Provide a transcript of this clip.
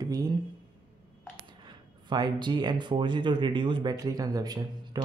Between 5G and 4G to reduce battery consumption.